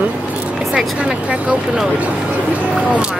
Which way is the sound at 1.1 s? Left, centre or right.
Right.